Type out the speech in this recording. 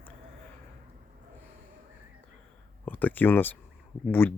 Отакі у нас будь.